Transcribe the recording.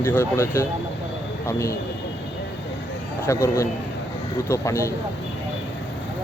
হয়ে পড়েছে। আমি আশা করবেন দ্রুত পানি।